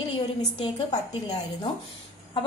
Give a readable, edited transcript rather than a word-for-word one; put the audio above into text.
ഈ ഒരു മിസ്റ്റേക്ക് പറ്റില്ലായിരുന്നു. അപ്പോൾ